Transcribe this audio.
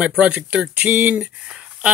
My project 13.